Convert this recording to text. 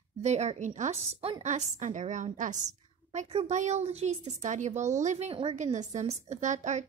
They are in us, on us, and around us. Microbiology is the study of all living organisms that are